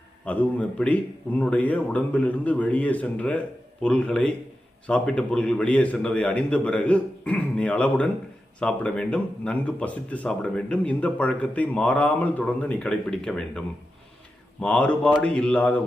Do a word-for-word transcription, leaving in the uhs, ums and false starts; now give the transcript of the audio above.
அதுவும் எப்படி? உன்னுடைய உடம்பிலிருந்து வெளியே சென்ற பொருள்களை, சாப்பிட்ட பொருள்கள் வெளியே சென்றதை அறிந்த பிறகு நீ அளவுடன் சாப்பிட வேண்டும், நன்கு பசித்து சாப்பிட வேண்டும். இந்த பழக்கத்தை மாறாமல் தொடர்ந்து நீ கடைபிடிக்க வேண்டும். மாறுபாடு இல்லாத.